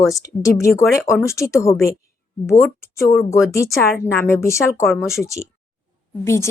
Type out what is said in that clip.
August ডিব্রুগড়ে অনুষ্ঠিত হবে vote চোর গদি ছাড় নামে বিশাল কর্মসূচি।